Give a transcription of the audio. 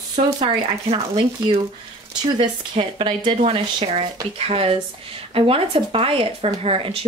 So sorry I cannot link you to this kit, but I did want to share it because I wanted to buy it from her and she